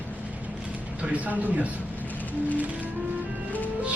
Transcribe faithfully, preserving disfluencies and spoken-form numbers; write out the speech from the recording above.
둘이 쌍둥이였어.